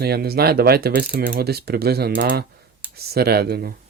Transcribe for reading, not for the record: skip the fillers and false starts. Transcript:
Я не знаю, давайте виставимо його десь приблизно на середину.